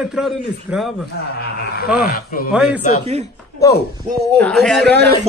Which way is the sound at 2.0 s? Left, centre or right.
Left.